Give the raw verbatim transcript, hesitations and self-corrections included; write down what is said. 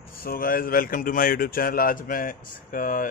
So guys, welcome to my YouTube channel. आज मैं इसका।